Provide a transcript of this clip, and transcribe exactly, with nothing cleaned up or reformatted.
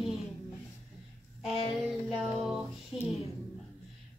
Elohim.